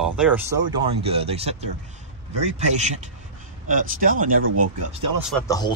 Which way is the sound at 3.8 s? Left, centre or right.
Right.